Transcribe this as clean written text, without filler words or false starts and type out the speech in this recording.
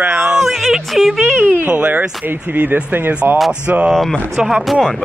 Oh, ATV! Polaris ATV, this thing is awesome. So hop on.